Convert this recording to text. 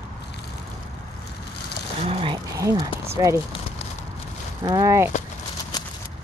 All right, hang on, he's ready. All right.